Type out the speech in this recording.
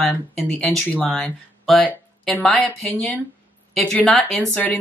In the entry line. But in my opinion, if you're not inserting